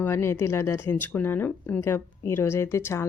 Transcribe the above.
వారిని అయితే ఇలా దర్శించుకున్నాను. ఇంకా ఈరోజైతే చాలా.